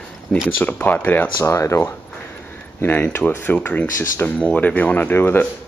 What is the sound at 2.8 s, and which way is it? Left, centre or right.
Speech, left.